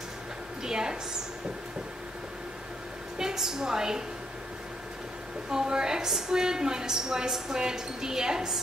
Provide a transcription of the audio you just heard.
Dx, xy over x squared minus y squared dx.